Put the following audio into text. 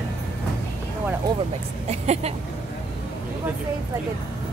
I don't want to overmix it. You must say it's like a.